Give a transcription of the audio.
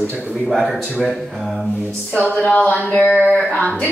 We took the weed whacker to it. We tilled it all under.